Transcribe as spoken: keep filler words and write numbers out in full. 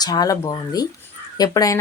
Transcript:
చాలా బాగుంది. ఎప్పుడైనా.